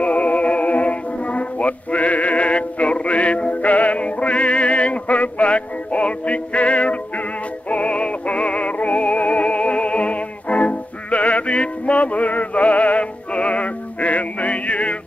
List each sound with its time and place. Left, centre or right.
0.0 s music: left